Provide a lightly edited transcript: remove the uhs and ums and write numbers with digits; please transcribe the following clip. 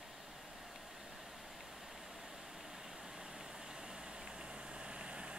(no speech)